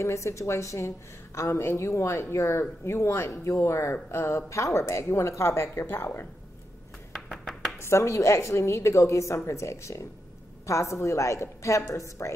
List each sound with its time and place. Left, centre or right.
0.0 s a woman's voice: left
7.1 s a sound: centre
7.8 s a woman's voice: left